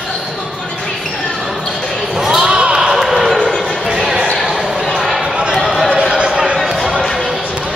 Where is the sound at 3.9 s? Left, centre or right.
Right.